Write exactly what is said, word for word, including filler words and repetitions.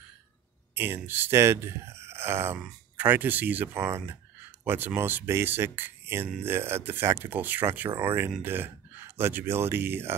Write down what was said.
Instead, um, try to seize upon what's most basic in the, uh, the factical structure or in the legibility.